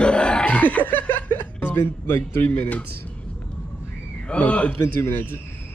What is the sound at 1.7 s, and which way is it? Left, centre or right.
Speech, left.